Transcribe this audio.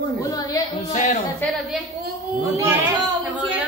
1, 10, 1, 0. 0, 10. Un 10.